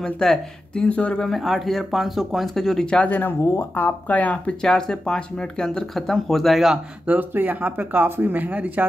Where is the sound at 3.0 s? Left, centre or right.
Left.